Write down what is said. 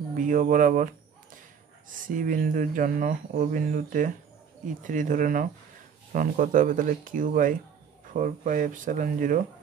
Bio বরাবর C বিন্দুর জন্য ও বিন্দুতে E3 ধরে নাও, তখন কত হবে? তাহলে Q by 4 pi epsilon 0।